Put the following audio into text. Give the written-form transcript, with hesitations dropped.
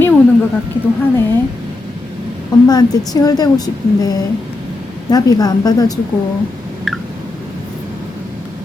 우는 것 같기도 하네. 엄마한테 칭얼대고 싶은데 나비가 안 받아주고.